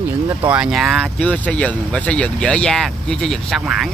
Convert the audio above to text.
Những cái tòa nhà chưa xây dựng và xây dựng dở dang, chưa xây dựng xong hẳn.